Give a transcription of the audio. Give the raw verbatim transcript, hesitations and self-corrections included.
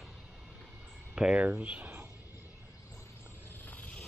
Pears.